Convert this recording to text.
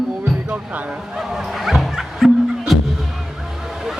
โอ้ไม่มีกล้องถ่ายอะ